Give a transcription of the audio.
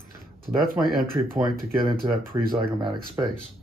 So that's my entry point to get into that prezygomatic space.